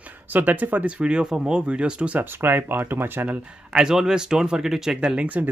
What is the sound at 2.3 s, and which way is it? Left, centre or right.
Speech, right.